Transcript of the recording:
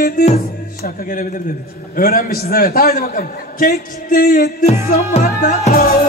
Şaka gelebilir dedik. Öğrenmişiz, evet. Haydi bakalım. Kek de yedi somada.